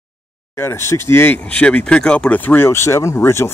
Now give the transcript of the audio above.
Got a 68 Chevy pickup with a 307, original.